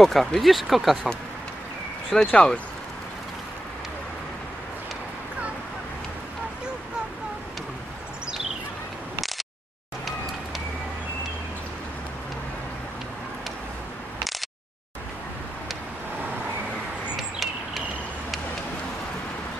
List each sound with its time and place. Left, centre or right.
0.0 s speech: centre
2.1 s speech: centre
17.2 s a sound: centre